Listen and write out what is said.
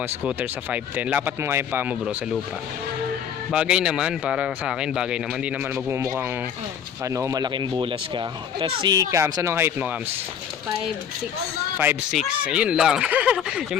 Scooter sa 5'10". Lapat mo nga yung paa mo, bro, sa lupa. Bagay naman, para sa akin, bagay naman. Hindi naman magmumukhang ano, malaking bulas ka. Tapos si Cams, anong height mo, Cams? 5'6". 5'6". Ayun lang. Yung